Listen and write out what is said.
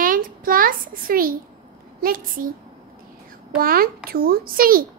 And plus 3. Let's see. 1, 2, 3.